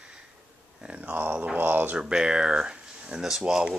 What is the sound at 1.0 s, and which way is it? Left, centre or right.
Speech, right.